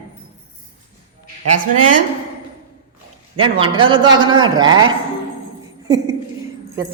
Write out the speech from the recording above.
యాస్మినే, నేను వంటగదిలో దోకన్నావేంట్రా?